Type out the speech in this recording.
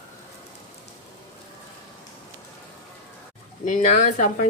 నిన్న.